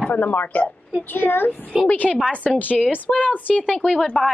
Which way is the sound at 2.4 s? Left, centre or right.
Left.